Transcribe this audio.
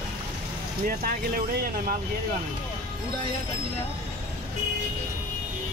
নিয়ে তাকিলে উঠে না মাল গিয়ে দিবা না। উড়াইয়া তাকিলে।